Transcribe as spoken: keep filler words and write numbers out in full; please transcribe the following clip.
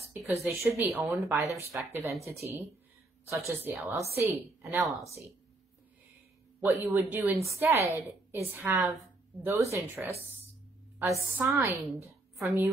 because they should be owned by the respective entity, such as the L L C, an L L C. What you would do instead is have those interests assigned from you.